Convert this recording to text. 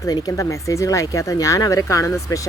എനിക്കെന്താ മെസ്സേജുകൾ അയക്കാത്ത, ഞാൻ അവരെ കാണുന്ന സ്പെഷ്യൽ.